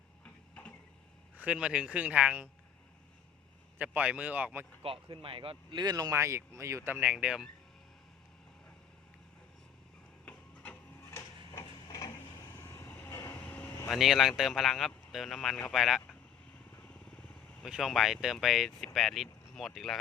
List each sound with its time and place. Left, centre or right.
1.4 s speech: centre
3.8 s speech: centre
5.0 s speech: right
6.1 s speech: right
6.9 s speech: centre
10.2 s printer: centre
11.1 s printer: left
12.1 s vehicle: left
13.9 s speech: centre
16.7 s vehicle: centre
17.6 s speech: centre